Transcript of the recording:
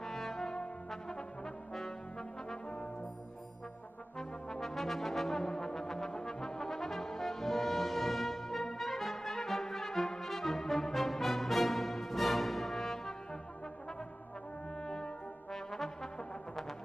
(no speech)